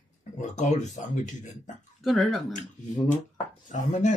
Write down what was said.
我搞了3个鸡蛋。搁哪儿整啊？你说呢？咱们那。